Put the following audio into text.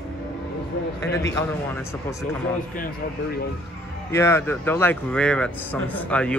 And then the other one is supposed to come out. Those cans are very old. Yeah, they're like rare at some